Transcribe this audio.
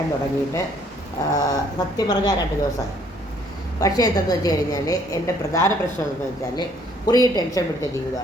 തുടങ്ങിയിട്ട് സത്യം പറഞ്ഞാൽ 2 ദിവസമായി. പക്ഷേ എന്തെന്ന് വെച്ച് കഴിഞ്ഞാൽ എന്റെ പ്രധാന പ്രശ്നം എന്തെന്ന് വെച്ചാൽ കുറേ ടെൻഷൻ പിടിച്ച ജീവിതമാണ്.